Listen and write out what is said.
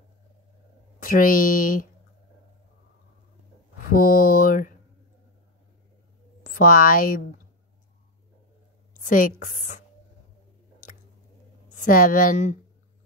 3, 4, 5, 6, 7.